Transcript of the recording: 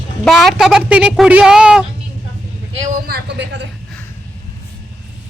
ಬಾಡ್ಕ ಬರ್ತೀನಿ, ಕುಡಿಯೋ. ಏ, ಹೋಗ್ ಮಾಡ್ಕೋಬೇಕಾದ್ರೆ.